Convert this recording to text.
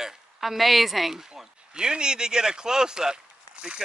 Amazing. You need to get a close-up.